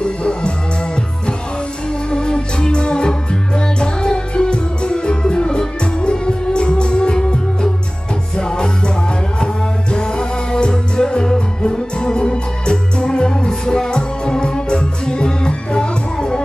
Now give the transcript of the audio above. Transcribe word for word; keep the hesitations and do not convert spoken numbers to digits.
Sepenuh jiwa ragaku untukmu. Sampai ajal menjemputku, ku selalu mencintamu.